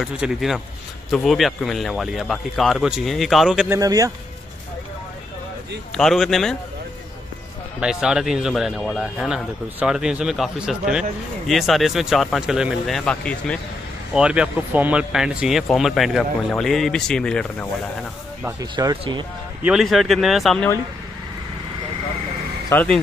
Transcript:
भी चली थी ना, तो वो भी आपको मिलने वाली है। बाकी कार्गो चाहिए, ये कार्गो कितने में भैया? कार्गो कितने में भाई? 350 में रहने वाला है, है ना। देखो 350 में काफ़ी सस्ते में ये सारे, इसमें 4-5 कलर मिल रहे हैं। बाकी इसमें और भी आपको फॉर्मल पैंट चाहिए, फॉर्मल पैंट भी आपको मिलने वाली है, ये भी सेम रेट रहने वाला है ना। बाकी शर्ट चाहिए, ये वाली शर्ट कितने में है सामने वाली? 350।